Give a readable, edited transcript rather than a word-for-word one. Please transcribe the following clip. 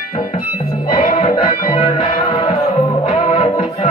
O takhu rao, o bungso.